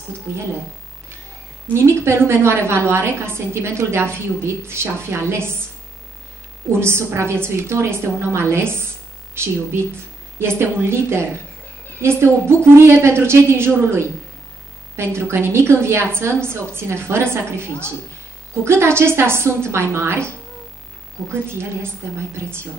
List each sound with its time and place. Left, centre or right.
1.7 s a woman's voice: right
6.7 s a woman's voice: right
21.3 s a woman's voice: right